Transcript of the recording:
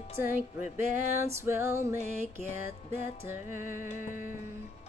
Think revenge will make it better.